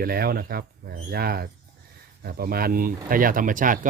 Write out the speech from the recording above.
แล้วนะครับหญ้า ประมาณถ้าหญ้าธรรมชาติก็